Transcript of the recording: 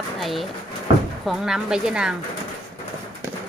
ไอ ของน้ำใบยะนาง